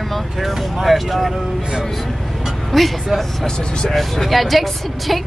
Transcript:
Caramel macchiatos. What's that? I said just ask. Yeah, Jake.